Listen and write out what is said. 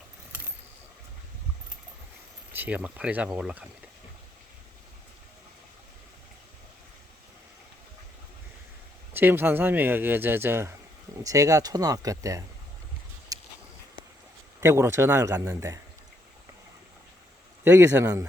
지가 막 팔이 잡아 올라갑니다. 지금 산삼이가 제가 초등학교 때 대구로 전학을 갔는데 여기서는.